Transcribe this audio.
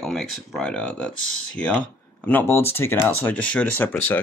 Or makes it brighter, that's here. I'm not bothered to take it out, so I just showed a separate circuit.